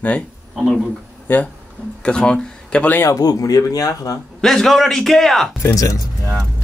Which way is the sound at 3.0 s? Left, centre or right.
Left.